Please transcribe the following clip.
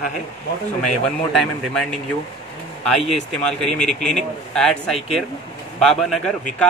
है। सो मैं one more time am reminding you, आइए इस्तेमाल करिए मेरी clinic at Saicare, Baba Nagar, Vikas.